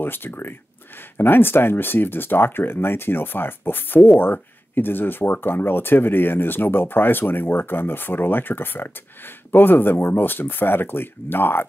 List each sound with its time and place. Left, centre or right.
0.0 s speech: left